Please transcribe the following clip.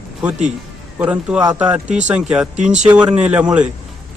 होती, परंतु आता ती संख्या 300वर नेल्यामुळे.